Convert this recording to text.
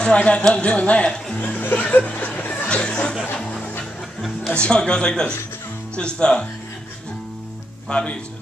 After I got done doing that. So it goes like this. Just, Bobby.